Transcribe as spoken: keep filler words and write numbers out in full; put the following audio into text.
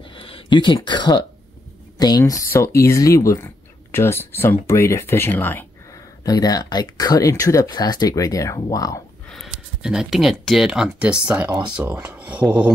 You can cut things so easily with just some braided fishing line. Look at that. I cut into the plastic right there. Wow. And I think I did on this side also. Oh.